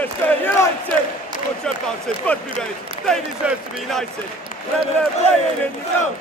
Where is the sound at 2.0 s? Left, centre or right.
Centre.